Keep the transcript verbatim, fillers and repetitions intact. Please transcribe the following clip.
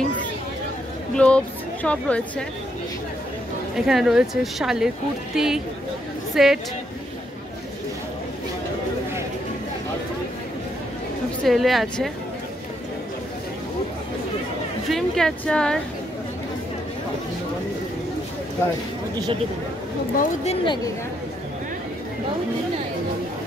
Gloves সব রয়েছে। এখানে রয়েছে শালের কুর্তি সেট, সব সেলে আছে। Dream catcher. बहुत दिन लगेगा, बहुत दिन आएगा।